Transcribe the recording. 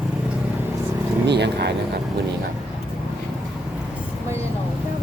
มีหยังขายนะครับมื้อนี้ครับ ไม่ได้นอน